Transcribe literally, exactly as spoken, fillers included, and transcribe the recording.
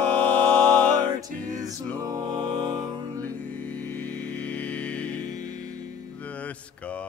Heart is lonely. The sky.